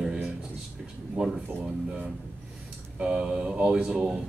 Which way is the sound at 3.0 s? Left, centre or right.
Centre.